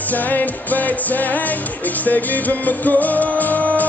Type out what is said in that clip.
Zijn, kwijt zijn. Ik steek liever mijn kop.